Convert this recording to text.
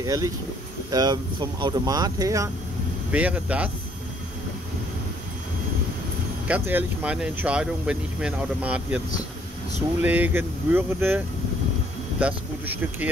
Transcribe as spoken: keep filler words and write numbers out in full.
Ehrlich, ähm, vom Automat her wäre das ganz ehrlich meine Entscheidung, wenn ich mir einen Automat jetzt zulegen würde, das gute Stück hier.